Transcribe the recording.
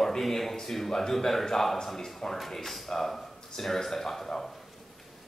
Being able to do a better job on some of these corner case scenarios that I talked about.